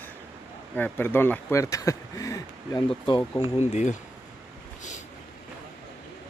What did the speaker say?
Perdón, las puertas. Ya ando todo confundido.